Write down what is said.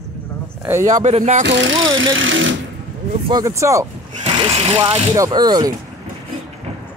Hey, y'all better knock on wood, nigga. Real fucking talk. This is why I get up early.